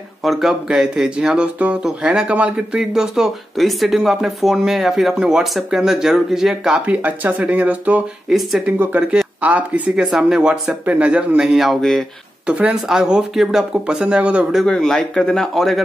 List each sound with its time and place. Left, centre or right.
0.2 s speech: centre
6.9 s speech: right
8.3 s speech: centre
8.6 s speech: centre
12.4 s speech: centre
14.7 s speech: centre